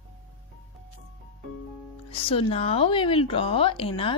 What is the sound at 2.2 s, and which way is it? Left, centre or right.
A woman's voice, centre.